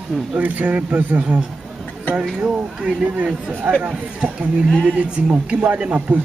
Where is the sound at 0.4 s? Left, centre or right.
Right.